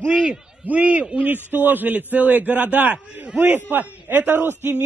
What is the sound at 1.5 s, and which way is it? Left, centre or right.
A man's voice, right.